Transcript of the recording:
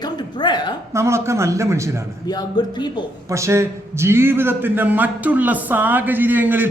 Come to prayer, നമ്മളൊക്കെ നല്ല മനുഷ്യരാണ്. We are good people. പക്ഷേ ജീവിതത്തിന്റെ മറ്റുള്ള സാഹചര്യങ്ങളിൽ.